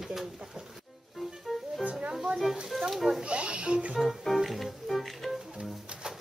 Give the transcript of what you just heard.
이거 지난번에 봤던 건데?